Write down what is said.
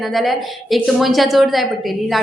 जाल्यार एक तर मनशां चड जाय पडटली. लाडू.